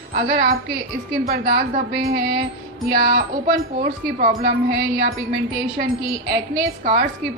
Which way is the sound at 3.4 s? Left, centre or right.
Right.